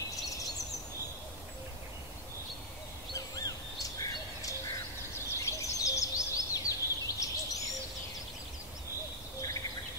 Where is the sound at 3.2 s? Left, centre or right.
Left.